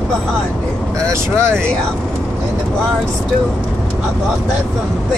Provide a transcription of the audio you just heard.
Behind it. That's right. Yeah, and the bar stool. I bought that from the